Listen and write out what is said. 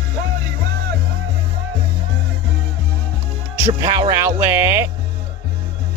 Power outlet.